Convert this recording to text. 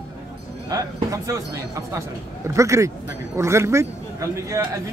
ها 75 15. البكري والغلمي؟ غلمية.